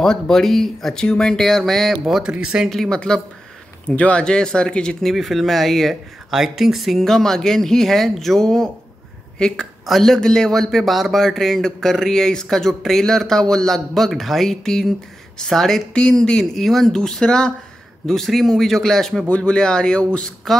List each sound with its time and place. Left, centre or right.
0.0 s a man's voice: centre
0.9 s a man's voice: centre
2.2 s speech: centre
2.7 s a man's voice: centre
3.9 s speech: left
5.0 s speech: centre
7.0 s a man's voice: centre
9.8 s a man's voice: centre
19.2 s a man's voice: centre